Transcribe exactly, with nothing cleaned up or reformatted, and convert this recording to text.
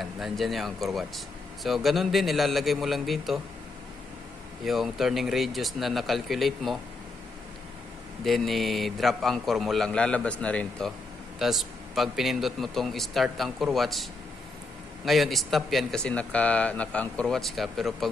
Nandyan yung anchor watch. So, ganun din, ilalagay mo lang dito yung turning radius na na-calculate mo. Then, i-drop anchor mo lang, lalabas na rin to. Tapos, pag pinindot mo tong start anchor watch, ngayon stop yan kasi naka, naka-anchor watch ka. Pero pag